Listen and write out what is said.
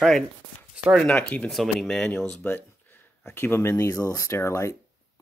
Started not keeping so many manuals, but I keep them in these little Sterilite